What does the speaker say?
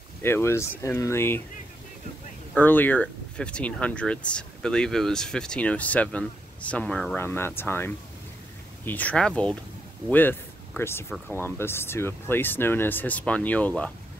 It was in the earlier 1500s, I believe it was 1507, somewhere around that time. He traveled with Christopher Columbus to a place known as Hispaniola.